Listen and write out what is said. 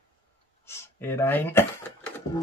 It ain't.